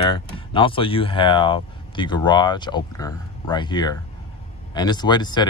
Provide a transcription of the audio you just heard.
And also you have the garage opener right here. And it's the way to set